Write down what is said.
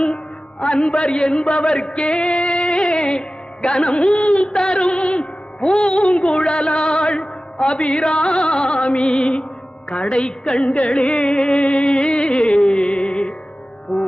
அன்பர் என்பவர்க்கே கனம் தரும் பூங்குழலாள் அபிராமி கடை கண்களே.